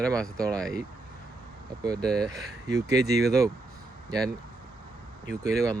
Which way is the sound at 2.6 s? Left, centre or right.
Centre.